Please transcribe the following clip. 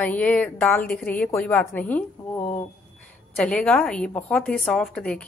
ये दाल दिख रही है, कोई बात नहीं, वो चलेगा। ये बहुत ही सॉफ्ट देखिए।